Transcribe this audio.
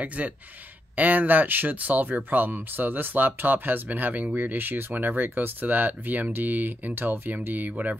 Exit. And that should solve your problem. So this laptop has been having weird issues whenever it goes to that VMD, Intel VMD, whatever.